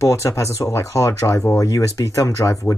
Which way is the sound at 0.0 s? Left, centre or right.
Left.